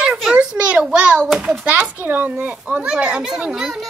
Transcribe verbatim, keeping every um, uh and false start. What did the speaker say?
I first made a well with a basket on the on the part I'm sitting on.